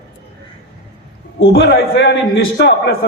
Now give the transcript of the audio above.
उभं राहायचंय आणि निष्ठा आपल्या.